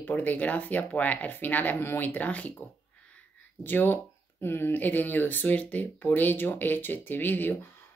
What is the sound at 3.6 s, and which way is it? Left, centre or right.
Speech, left.